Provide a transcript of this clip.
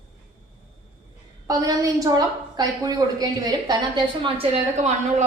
11 ഇഞ്ചോളം കൈക്കുഴി കൊടുക്കേണ്ടി വരും. കാരണം അത്യാവശ്യം ചിലരൊക്കെ വണ്ണുള്ള.